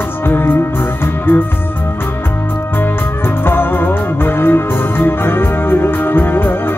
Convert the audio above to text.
Day, bringing gifts from far away, but he made it clear.